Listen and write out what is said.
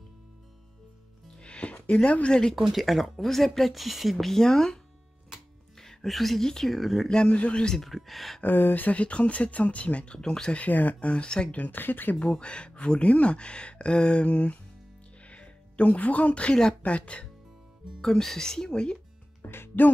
Et là, vous allez compter. Alors, vous aplatissez bien. Je vous ai dit que la mesure, je ne sais plus. Ça fait 37 cm. Donc, ça fait un sac d'un très très beau volume. Donc, vous rentrez la pâte comme ceci, vous voyez. Donc,